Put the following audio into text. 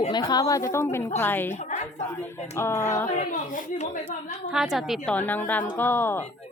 ไหมคะว่าจะต้องเป็นใคร ถ้าจะติดต่อนางรำก็